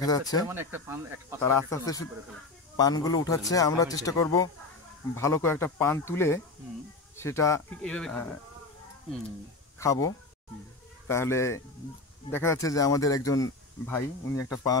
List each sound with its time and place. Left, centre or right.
0.0 s speech: centre
0.5 s speech: centre
1.4 s speech: centre
9.8 s speech: centre